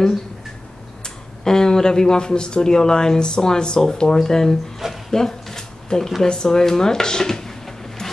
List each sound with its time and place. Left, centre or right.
1.0 s speech: centre
5.1 s a sound: centre
5.9 s speech: centre